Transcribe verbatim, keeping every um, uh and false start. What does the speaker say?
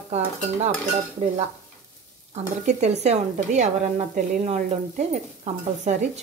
కాకుండా అప్పుడప్పుడు ఇలా అందరికీ తెలిసే ఉంటుంది, ఎవరన్నా తెలియని వాళ్ళు ఉంటే కంపల్సరీ.